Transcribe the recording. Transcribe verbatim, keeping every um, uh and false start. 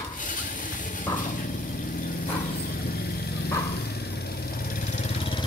(no speech)